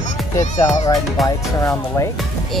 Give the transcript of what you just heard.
Kids out riding bikes around the lake.